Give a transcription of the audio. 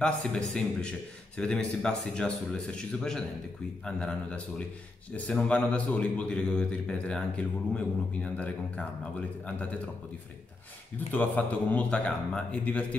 Bassi, beh, è semplice, se avete messo i bassi già sull'esercizio precedente, qui andranno da soli. Se non vanno da soli vuol dire che dovete ripetere anche il volume 1, quindi andare con calma, andate troppo di fretta. Il tutto va fatto con molta calma e divertimento.